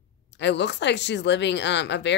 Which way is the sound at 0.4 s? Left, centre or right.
Left.